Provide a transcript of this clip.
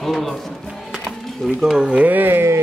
Here we go. Hey.